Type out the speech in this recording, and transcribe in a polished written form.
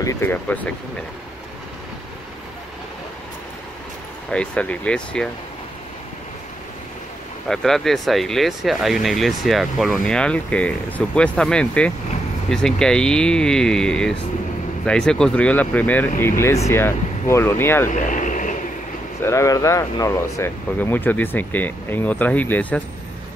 Que han puesto aquí, miren. Ahí está la iglesia. Atrás de esa iglesia hay una iglesia colonial que supuestamente dicen que ahí se construyó la primera iglesia colonial, ¿verdad? ¿Será verdad? No lo sé, porque muchos dicen que en otras iglesias